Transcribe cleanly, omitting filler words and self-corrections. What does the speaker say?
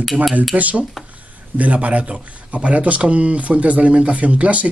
Tema del peso del aparato. Aparatos con fuentes de alimentación clásicas.